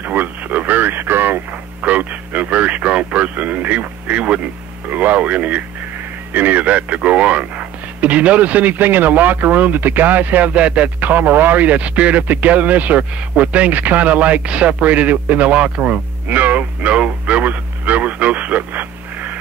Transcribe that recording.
Was a very strong coach and a very strong person, and he wouldn't allow any of that to go on. Did you notice anything in the locker room? Did the guys have that camaraderie, that spirit of togetherness, or were things kind of like separated in the locker room? No, there was no.